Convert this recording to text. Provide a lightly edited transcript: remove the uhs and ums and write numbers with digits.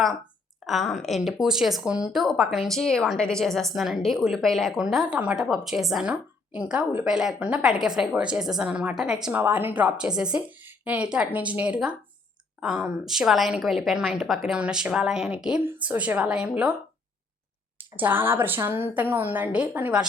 ఏంటి పూజ చేసుకుంటూ పక్క నుంచి వంట అయితే చేసేస్తున్నానండి. ఉల్లిపాయ లేకుండా టమాటా పప్పు చేశాను. ఇంకా ఉల్లిపాయ లేకుండా బెండకాయ ఫ్రై కూడా చేసేసాను అనమాట. నెక్స్ట్ మా వారిని డ్రాప్ చేసేసి నేనైతే అటు నుంచి నేరుగా శివాలయానికి వెళ్ళిపోయాను, మా ఇంటి పక్కనే ఉన్న శివాలయానికి. సో శివాలయంలో చాలా ప్రశాంతంగా ఉందండి. కానీ వర్షం.